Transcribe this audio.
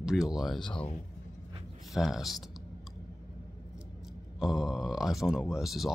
Realize how fast iPhoneOS is